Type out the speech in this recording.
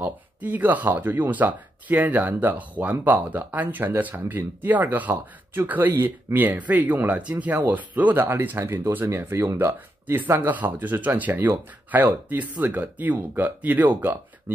第一个好就用上天然的、环保的、安全的产品。第二个好就可以免费用了。今天我所有的安利产品都是免费用的。第三个好就是赚钱用，还有第四个、第五个、第六个。你。